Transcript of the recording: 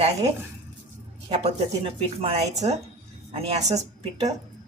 आहे. ह्या पद्धतीनं पीठ मळायचं आणि असंच पीठ.